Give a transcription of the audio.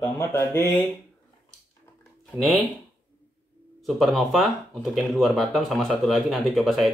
Pertama tadi ini Supernova untuk yang di luar Batam, sama satu lagi nanti coba saya